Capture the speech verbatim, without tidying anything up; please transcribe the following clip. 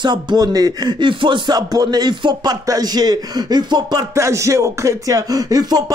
S'abonner, il faut s'abonner, il faut partager, il faut partager aux chrétiens, il faut.